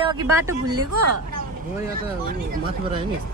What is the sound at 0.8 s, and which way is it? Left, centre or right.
Speech, right.